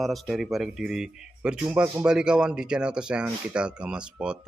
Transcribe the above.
Laras dari Pare Kediri. Berjumpa kembali kawan di channel kesayangan kita, Gama Sport.